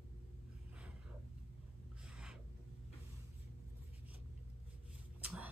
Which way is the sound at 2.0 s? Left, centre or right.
Centre.